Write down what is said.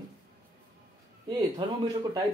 A थर्मोमिटरको type.